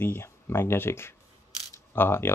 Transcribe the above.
The magnetic, the